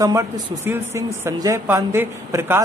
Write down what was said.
Samarth, Sushil Singh, Sanjay Pandey, Prakash.